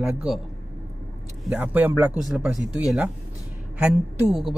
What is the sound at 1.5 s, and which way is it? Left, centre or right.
Speech, centre.